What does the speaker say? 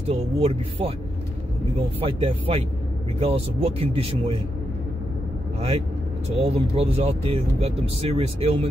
Still a war to be fought. We're gonna fight that fight regardless of what condition we're in. All right? To all them brothers out there who got them serious ailments.